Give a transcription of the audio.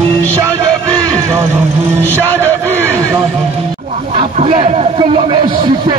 Change de vie. Change de vie. Après que l'homme ait chuté.